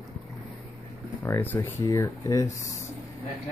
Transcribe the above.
Alright, so here is.